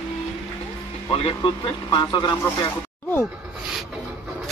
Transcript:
Colgate toothpaste 500 ଗ୍ରାମର pack. ବାବୁ।